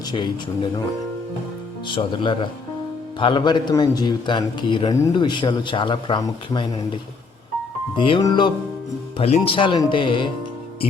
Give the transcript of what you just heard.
చేయుచుండెను. సోదరులారా, ఫలభరితమైన జీవితానికి ఈ రెండు విషయాలు చాలా ప్రాముఖ్యమైనండి. దేవునిలో ఫలించాలంటే ఈ